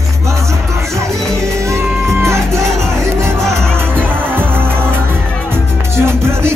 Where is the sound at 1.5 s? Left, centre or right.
Right.